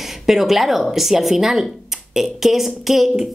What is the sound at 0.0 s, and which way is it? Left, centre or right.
A woman's voice, centre.